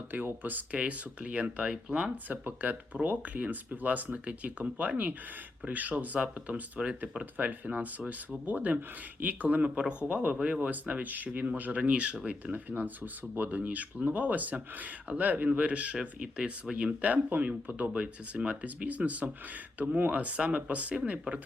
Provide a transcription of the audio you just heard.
Опис кейсу клієнта iPlan – це пакет Pro, клієнт, співвласник IT компанії, прийшов з запитом створити портфель фінансової свободи. І коли ми порахували, виявилось навіть, що він може раніше вийти на фінансову свободу, ніж планувалося. Але він вирішив іти своїм темпом, йому подобається займатися бізнесом. Тому саме пасивний портфель.